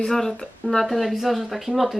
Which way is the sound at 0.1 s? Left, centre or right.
Centre.